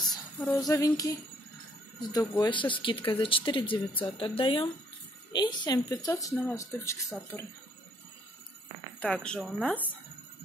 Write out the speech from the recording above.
Розовенький. С дугой, со скидкой за 4900 отдаем. И 7500 снова стульчик Сатурн. Также у нас.